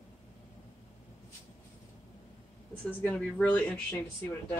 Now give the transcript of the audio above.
This is going to be really interesting to see what it does.